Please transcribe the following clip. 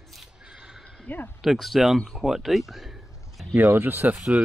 Yeah. Digs down quite deep. Yeah, I'll just have to